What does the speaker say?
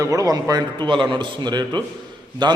కూడా 1.2 అలా నడుస్తుంది రేటు. దాని.